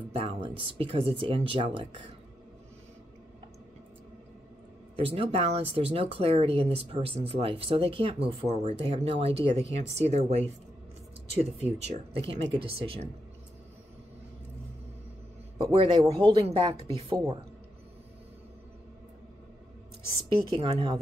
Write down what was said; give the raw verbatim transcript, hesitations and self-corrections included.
Balance, because it's angelic. There's no balance, there's no clarity in this person's life, so they can't move forward. They have no idea. They can't see their way to the future. They can't make a decision. But where they were holding back before, speaking on how